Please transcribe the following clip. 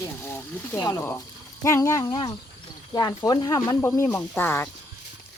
แกงออก นี่ไปเกี่ยวแล้วบ่ ย่างย่างย่าง ย่านฝนห้ำมันบ่มีหม่องตาก